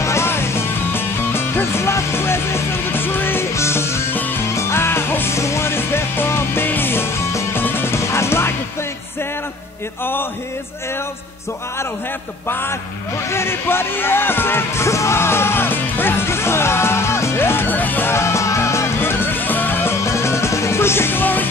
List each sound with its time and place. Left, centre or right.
0.0 s music: left
13.3 s speech: left
18.1 s music: left
20.0 s music: left